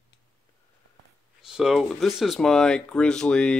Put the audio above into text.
So this is my Grizzly